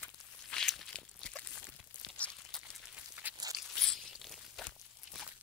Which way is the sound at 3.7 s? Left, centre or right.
Centre.